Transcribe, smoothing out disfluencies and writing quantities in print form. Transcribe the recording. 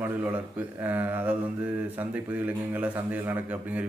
மாடுகள் வளர்ப்பு, அதாவது வந்து சந்தை பதிவுகள் எங்கெங்கெல்லாம் சந்தைகள் நடக்கு அப்படிங்கிற.